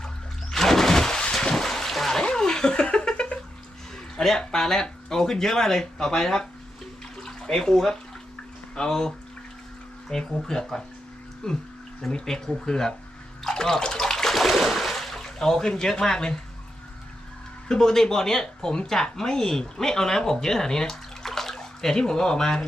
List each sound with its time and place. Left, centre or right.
0.5 s music: centre
1.3 s a sound: centre
2.2 s laughter: centre
3.9 s speech: centre
7.2 s bathtub: centre
8.7 s speech: centre
13.4 s water: centre
17.7 s speech: centre